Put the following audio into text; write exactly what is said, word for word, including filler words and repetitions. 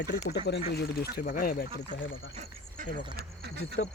Battery कुठंपर्यंत उजेड दिसतोय बघा या बॅटरीचा. हे बघा, हे बघा, जिथं.